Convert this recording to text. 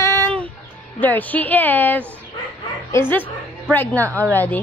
There she is. Is this pregnant already?